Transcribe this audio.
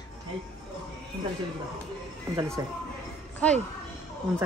है, 3900 रुपियाँ, 3900। खै।